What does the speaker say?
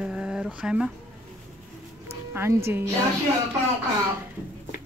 رخامة. عندي.